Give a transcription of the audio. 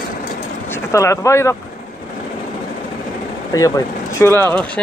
شك طلعت بيضق، هي بيض. شو لا.